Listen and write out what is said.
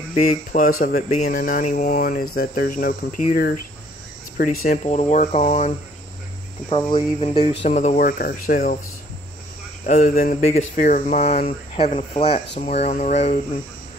Big plus of it being a 91 is that there's no computers. It's pretty simple to work on. You can probably even do some of the work ourselves. Other than the biggest fear of mine, having a flat somewhere on the road and